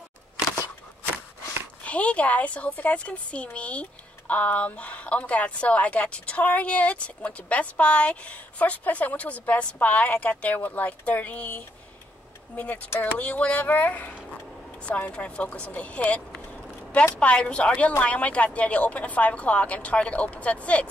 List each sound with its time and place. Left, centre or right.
1.9 s speech: left